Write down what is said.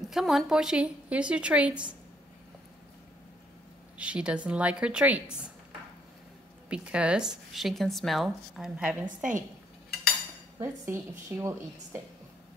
Come on, Porchie, here's your treats. She doesn't like her treats because she can smell I'm having steak. Let's see if she will eat steak.